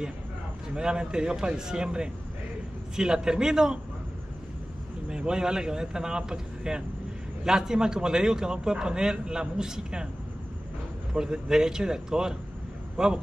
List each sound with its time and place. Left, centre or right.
0.7 s a man's voice: centre
5.1 s a man's voice: centre
11.1 s a man's voice: centre